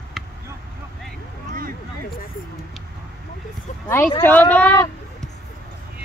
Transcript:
Nice, Tova.